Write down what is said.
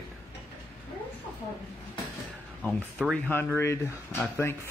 On 300, I think.